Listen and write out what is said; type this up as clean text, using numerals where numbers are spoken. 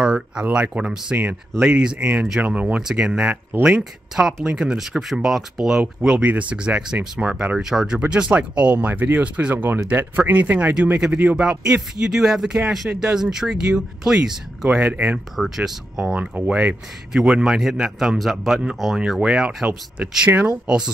I like what I'm seeing. Ladies and gentlemen, once again, that link, top link in the description box below, will be this exact same smart battery charger. But just like all my videos, please don't go into debt for anything I do make a video about. If you do have the cash and it does intrigue you, please go ahead and purchase on away. If you wouldn't mind hitting that thumbs up button on your way out, helps the channel. Also